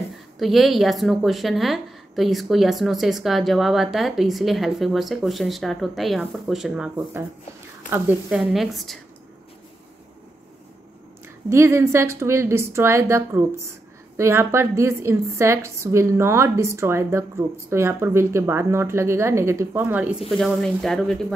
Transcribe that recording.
तो ये yes no question है, तो इसको यस नो से इसका जवाब आता है, तो इसलिए हेल्पिंग वर्ब से क्वेश्चन स्टार्ट होता है, यहाँ पर क्वेश्चन मार्क होता है। अब देखते हैं next, these insects will destroy the crops. तो यहाँ पर these insects will not destroy the crops, तो यहाँ पर विल के बाद नॉट लगेगा, नेगेटिव फॉर्म। और इसी को जब हमने इंटेरोगेटिव।